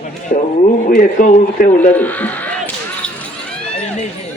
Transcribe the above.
ఊపు ఎక్కువ ఊపితే ఉండదు.